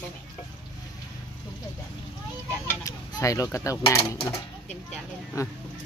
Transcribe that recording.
ใส่รถกระตุกง่ายนี่เนาะ เต็มจานเลยนะ อ่ะ